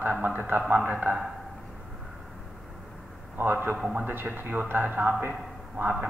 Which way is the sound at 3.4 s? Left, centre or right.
Right.